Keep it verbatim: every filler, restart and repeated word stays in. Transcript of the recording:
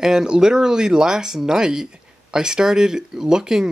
And literally last night, I started looking.